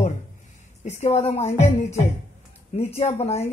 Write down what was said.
इसके बाद हम आएंगे नीचे, नीचे आप बनाएंगे।